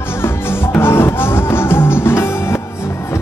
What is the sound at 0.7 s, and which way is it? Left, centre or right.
Music, left.